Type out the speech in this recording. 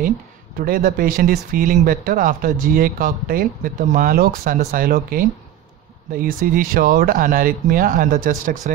Today the patient is feeling better after GI cocktail with the Maalox and the Xylocaine. The ECG showed an arrhythmia and the chest X-ray